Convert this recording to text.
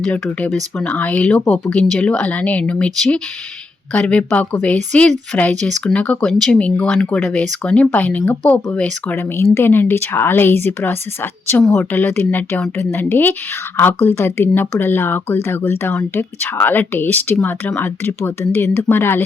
అందులో 2 table spoon oil, పోపు గింజలు, అలానే ఎండుమిర్చి, కరివేపాకు వేసి ఫ్రై చేసుకున్నాక కొంచెం ఇంగువను కూడా వేసుకొని పైన పోపు వేసుకోవడం. ఇంతేనండి, చాలా ఈజీ ప్రాసెస్. అచ్చం హోటల్లో తిన్నట్టే ఉంటుందండి. ఆకులు తిన్నప్పుడల్లా ఆకులు తగులుతూ ఉంటే చాలా టేస్టీ మాత్రం అదిరిపోతుంది. ఎందుకు మరి?